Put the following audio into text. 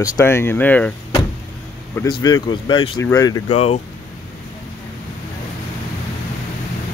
This thing in there, but this vehicle is basically ready to go.